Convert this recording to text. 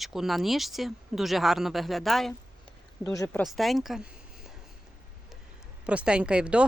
На ніжці, дуже гарно виглядає, дуже простенька. Простенька і в